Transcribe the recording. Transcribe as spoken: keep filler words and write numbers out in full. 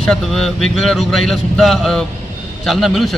भविष्यात वेगवेगळ्या रोगराईला सुद्धा चालना मिळू शकते.